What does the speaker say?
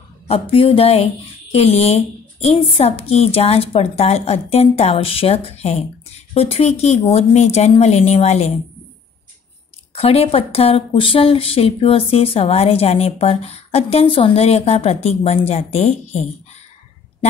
अभ्युदय के लिए इन सब की जांच पड़ताल अत्यंत आवश्यक है। पृथ्वी की गोद में जन्म लेने वाले खड़े पत्थर कुशल शिल्पियों से संवारे जाने पर अत्यंत सौंदर्य का प्रतीक बन जाते हैं।